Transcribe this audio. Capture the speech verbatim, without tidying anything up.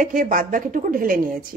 রেখে বাদবাকিটুকু ঢেলে নিয়েছি।